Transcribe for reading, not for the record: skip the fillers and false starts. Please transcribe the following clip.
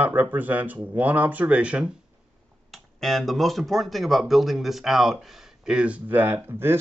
Represents one observation. And the most important thing about building this out is that this